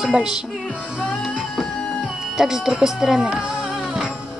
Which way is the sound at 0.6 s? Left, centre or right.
Left.